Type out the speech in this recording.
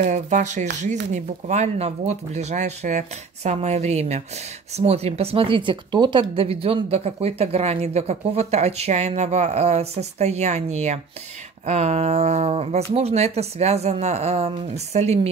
В вашей жизни буквально вот в ближайшее самое время. Смотрим, посмотрите, кто-то доведен до какой-то грани, до какого-то отчаянного состояния. Возможно, это связано с алиментами.